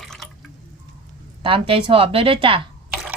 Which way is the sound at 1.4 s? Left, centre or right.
Right.